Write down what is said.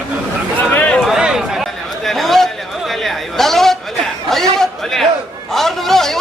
30, 40, 50, 650.